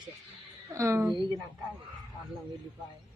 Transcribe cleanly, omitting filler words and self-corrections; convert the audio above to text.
వేగినాక అల్లం వెల్లిపాయ.